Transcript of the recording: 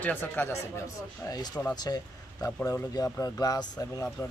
টেলসের কাজ আছে ভিউয়ার্স। হ্যাঁ, স্টোন আছে, তারপরে হলো গিয়ে আপনার গ্লাস এবং আপনার।